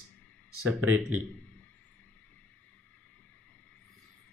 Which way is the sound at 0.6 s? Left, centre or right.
Right.